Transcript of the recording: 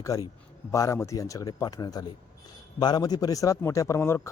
अधिकारी बारामती यांच्याकडे पाठवण्यात आले. बारामती परिसरात मोठ्या प्रमाणावर.